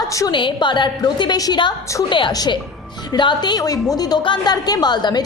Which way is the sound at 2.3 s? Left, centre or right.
Left.